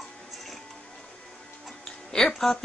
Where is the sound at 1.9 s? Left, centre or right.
Centre.